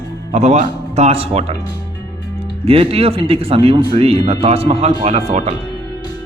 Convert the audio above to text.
അഥവാ Taj hotel. Gate of ഇന്ത്യക്ക് സമീപം സ്ഥിതി ചെയ്യുന്ന താജ്മഹൽ പാലസ് ഹോട്ടൽ.